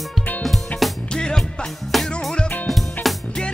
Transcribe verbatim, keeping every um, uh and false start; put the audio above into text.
Get up, get on up. Get